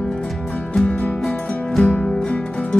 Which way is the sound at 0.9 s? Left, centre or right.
Left.